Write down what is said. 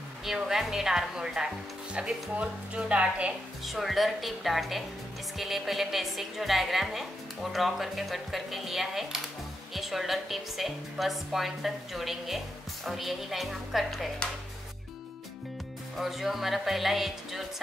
ये हो गया mid arm hole dart. अभी फोर्थ जो डार्ट है shoulder tip dart है। इसके लिए पहले बेसिक जो डायग्राम है वो ड्रॉ करके कट करके लिया है। ये शोल्डर टिप से बस पॉइंट तक जोड़ेंगे और यही लाइन हम कट करेंगे। और जो हमारा पहला ये जो